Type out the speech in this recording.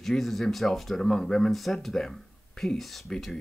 Jesus himself stood among them and said to them, "Peace be to you."